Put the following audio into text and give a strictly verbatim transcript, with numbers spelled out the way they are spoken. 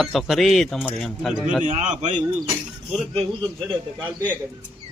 તો ખરી તમારે એમ ખાલી. આ ભાઈ હું સુરતભાઈ ઉજમ ચડે તો કાલ બે ગાડી.